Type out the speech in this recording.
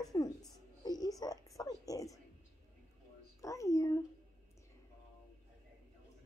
Presents. Are you so excited? Are you?